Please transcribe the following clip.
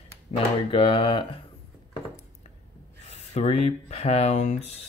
Now we got 3 pounds.